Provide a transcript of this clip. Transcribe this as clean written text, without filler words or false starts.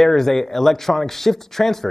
There is a electronic shift transfer.